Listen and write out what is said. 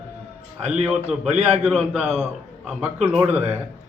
ಅಲ್ಲಿ ಇವತ್ತು ಬಲಿಯಾಗಿರುವಂಥ ಆ ಮಕ್ಕಳು ನೋಡಿದ್ರೆ.